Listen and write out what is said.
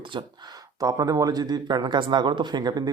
চান। তো আপনাদের মোবাইলে যদি প্যাটার্ন কাজ না করে তো ফিঙ্গারপ্রিন্ট।